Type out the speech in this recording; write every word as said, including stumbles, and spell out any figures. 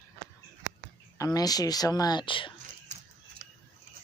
I miss you so much.